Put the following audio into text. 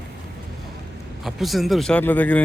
അപ്പൂസ് എന്ത് ഉഷാറില്ലാതെ?